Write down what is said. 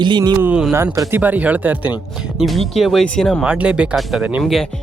ಇಲ್ಲಿ ನೀವು, ನಾನು ಪ್ರತಿ ಬಾರಿ ಹೇಳ್ತಾ ಇರ್ತೀನಿ, ನೀವು eKYCನ ಮಾಡಲೇಬೇಕಾಗ್ತದೆ ನಿಮಗೆ.